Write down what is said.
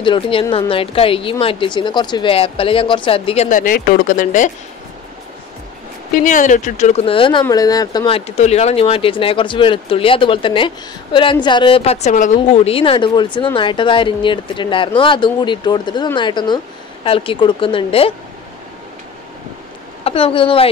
ഇതിലോട്ട് ഞാൻ നന്നായിട്ട് കഴുകി മാറ്റി വെച്ചിരുന്ന കുറച്ച് വേപ്പില ഞാൻ കുറച്ചധികം തന്നെ ഇട്ട് കൊടുക്കുന്നുണ്ട്. പിന്നെ അതിലോട്ട് ഇട്ട് കൊടുക്കുന്നത് നമ്മൾ നേരത്തെ മാറ്റി തൊലി കളഞ്ഞ് മാറ്റി വെച്ചിട്ടുണ്ടായ കുറച്ച് വെളുത്തുള്ളി, അതുപോലെ തന്നെ ഒരു 5-6 പച്ചമുളകും കൂടി നടുപൊളിച്ച് നന്നായിട്ടത് അരിഞ്ഞെടുത്തിട്ടുണ്ടായിരുന്നു. അതും കൂടി ഇട്ട് കൊടുത്തിട്ട് നന്നായിട്ടൊന്ന് ഇളക്കി കൊടുക്കുന്നുണ്ട്. അപ്പോൾ നമുക്കിതൊന്ന്